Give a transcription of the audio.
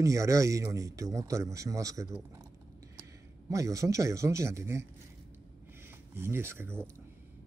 にやりゃいいのにって思ったりもしますけど、まあよそんちはよそんちなんでね、いいんですけど。